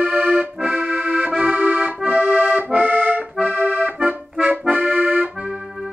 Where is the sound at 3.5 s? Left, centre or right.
Right.